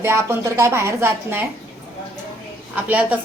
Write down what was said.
आपण तर काय बाहेर जात नाही, आपल्याला तसं.